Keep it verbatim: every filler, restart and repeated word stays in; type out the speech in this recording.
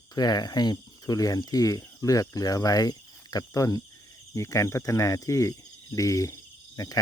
เพื่อให้ทุเรียนที่เลือกเหลือไว้กับต้น มีการพัฒนาที่ดีนะครับ